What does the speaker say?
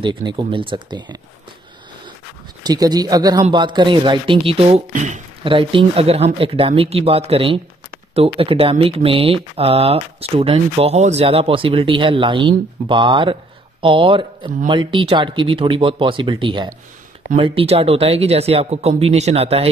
देखने को मिल सकते हैं। ठीक है जी, अगर हम बात करें राइटिंग की, तो राइटिंग अगर हम एकेडमिक की बात करें तो एकेडमिक में स्टूडेंट बहुत ज़्यादा पॉसिबिलिटी है लाइन, बार और मल्टी चार्ट की भी थोड़ी बहुत पॉसिबिलिटी है। मल्टी चार्ट होता है कि जैसे आपको कॉम्बिनेशन आता है।